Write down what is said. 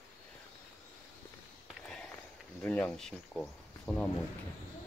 눈양 심고 소나무 이렇게.